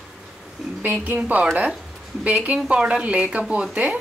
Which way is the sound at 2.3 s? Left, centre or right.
Right.